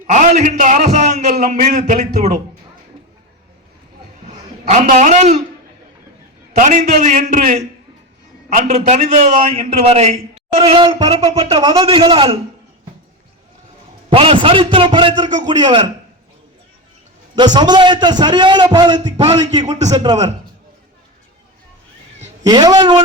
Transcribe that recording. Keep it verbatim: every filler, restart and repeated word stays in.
ஆளுகின்ற அரசாங்கங்கள் நம் மீது தெளித்துவிடும். அந்த அனல் தணிந்தது என்று அன்று தணிந்ததுதான் இன்று வரை. அவர்களால் பரப்பப்பட்ட வதந்திகளால் பல சரித்திரம் படைத்திருக்கக்கூடியவர், இந்த சமுதாயத்தை சரியான பாதை பாதைக்கு கொண்டு சென்றவர். எவன்.